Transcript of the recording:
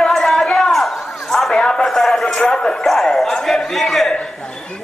आ गया। अब यहाँ पर पहरा देखिए किसका है। अच्छा ठीक है।